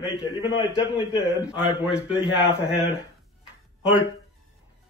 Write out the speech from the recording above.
Make it, even though I definitely did. All right, boys, big half ahead. Hi.